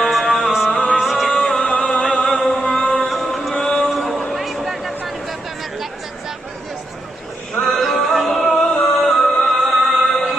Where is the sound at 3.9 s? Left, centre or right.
Centre.